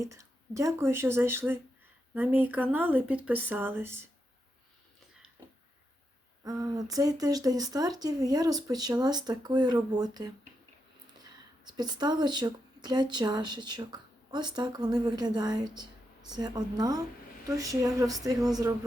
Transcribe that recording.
Дякую, що зайшли на мій канал і підписались. Цей тиждень стартів я розпочала з такої роботи, з підставочок для чашечок. Ось так вони виглядають. Це одна, ту, що я вже встигла зробити.